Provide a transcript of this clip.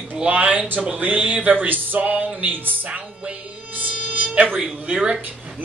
Blind to believe every song needs sound waves, every lyric.